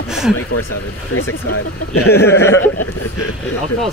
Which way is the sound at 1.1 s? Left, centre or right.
Left.